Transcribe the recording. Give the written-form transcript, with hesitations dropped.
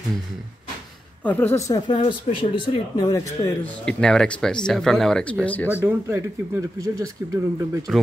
After sir, saffron have a specialty, sir, it never expires. It never expires. Saffron never expires. But don't try to keep it in refrigerator, just keep it in room temperature.